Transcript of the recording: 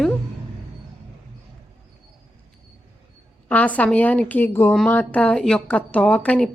ఆ సమయానికి గోమాత యొక్క తోకని